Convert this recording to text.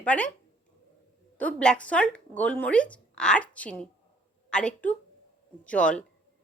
পারে। তো black salt, গোলমরিচ আর চিনি আর একটু জল।